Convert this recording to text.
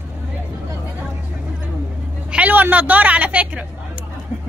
حلوة النضارة على فكرة.